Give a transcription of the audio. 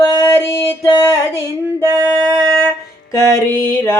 ತ್ವರಿತದಿಂದ ಕರಿರ.